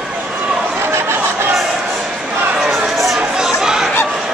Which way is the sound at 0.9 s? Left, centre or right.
Right.